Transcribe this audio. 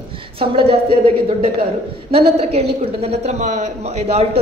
ಸಂಬಳ ಜಾಸ್ತಿ ಆದಾಗೆ ದೊಡ್ಡ ಕಾರು. ನನ್ನ ಹತ್ರ ಕೇಳಲಿಕ್ಕುಂಟು, ನನ್ನ ಹತ್ರ ಇದು ಆಲ್ಟೋ.